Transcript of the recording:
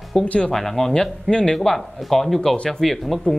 cũng chưa phải là ngon nhất. Nhưng nếu các bạn có nhu cầu selfie ở mức trung.